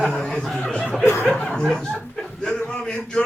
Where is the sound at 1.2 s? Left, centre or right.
Centre.